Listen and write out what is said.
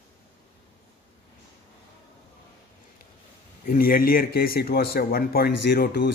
In earlier case it was 1.02,